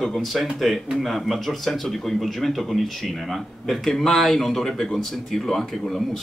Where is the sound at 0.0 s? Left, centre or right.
Centre.